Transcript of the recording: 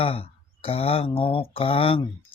กางอกาง